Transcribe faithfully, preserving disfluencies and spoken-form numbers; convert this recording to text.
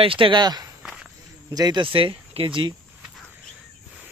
বাইশ টাকা যাইতেছে কেজি।